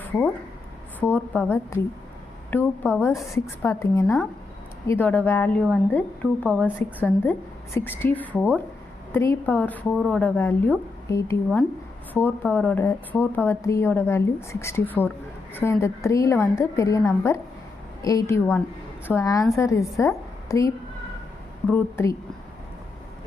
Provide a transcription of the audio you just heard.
4, 4 power 3. 2 power 6 பார்த்தீங்கன்னா இதோட value வந்து 2 பவர் 6 வந்து 64. 3 power 4ஓட value 81. 4 power 3ஓட value 64. So இந்த த்ரீயில் வந்து பெரிய number 81. So answer is a 3 root 3.